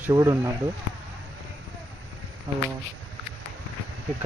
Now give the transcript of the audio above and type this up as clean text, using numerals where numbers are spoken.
శివుడు ఉన్నాడు. ఇక్కడ.